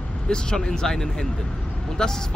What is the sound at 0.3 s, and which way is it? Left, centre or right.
Speech, centre.